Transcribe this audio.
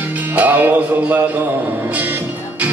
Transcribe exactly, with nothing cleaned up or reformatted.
I was eleven.